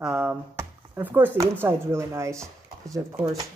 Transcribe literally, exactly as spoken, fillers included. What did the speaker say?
Um, and of course, the inside's really nice because, of course,